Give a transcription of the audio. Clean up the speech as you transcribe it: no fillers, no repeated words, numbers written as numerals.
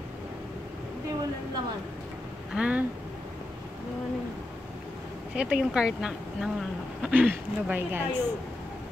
Hindi, walang laman. Ah. Ano yun? So, ito yung cart ng Dubai, guys. Tayo.